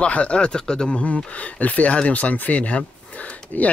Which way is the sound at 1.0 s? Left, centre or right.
Left.